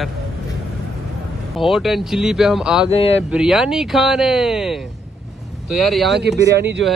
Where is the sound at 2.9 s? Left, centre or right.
Left.